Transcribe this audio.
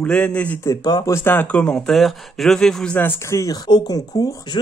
Voulez, n'hésitez pas, postez un commentaire, je vais vous inscrire au concours. Je